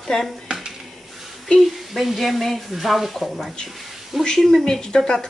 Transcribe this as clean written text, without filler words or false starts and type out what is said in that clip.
I będziemy wałkować. Musimy mieć dodatkowo.